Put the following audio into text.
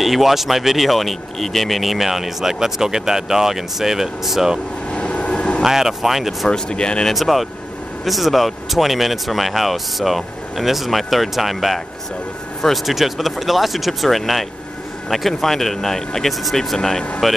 He watched my video and he gave me an email and he's like, let's go get that dog and save it. So I had to find it first again, and this is about 20 minutes from my house, so, and this is my third time back. So the first two trips, but the last two trips were at night, and I couldn't find it at night. I guess it sleeps at night, but.